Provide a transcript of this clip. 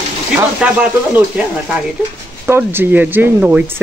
Que mano trabalha toda noite, né? Na carreta? Todo dia, dia e noite.